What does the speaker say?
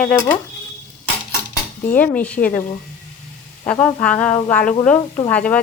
দেবো, দিয়ে মিশিয়ে দেবো। দেখো ভাঙা আলুগুলো একটু ভাজা ভাজা।